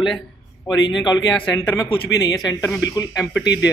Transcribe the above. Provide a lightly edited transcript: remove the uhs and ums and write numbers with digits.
है और engine cowl के यहाँ सेंटर में कुछ भी नहीं है, सेंटर में बिल्कुल एम्प्टी दे।